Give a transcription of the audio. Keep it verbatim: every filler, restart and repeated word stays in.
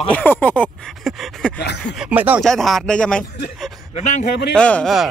ไม่ต้องใช้ถาดเลยใช่ไหม แล้วนั่งเธอพอดี เออเออ